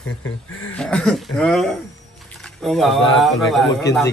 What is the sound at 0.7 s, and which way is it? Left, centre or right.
A man's voice, centre.